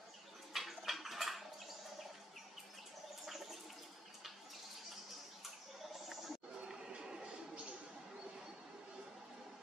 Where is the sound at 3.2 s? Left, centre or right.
Centre.